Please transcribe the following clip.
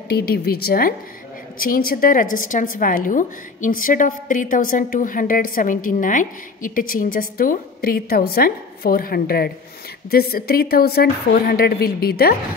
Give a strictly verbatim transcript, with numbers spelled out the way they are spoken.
Division, change the resistance value. Instead of three thousand two hundred seventy-nine, it changes to three thousand four hundred. This three thousand four hundred will be the